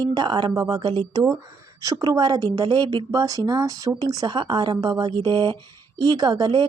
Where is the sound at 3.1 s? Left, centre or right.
Right.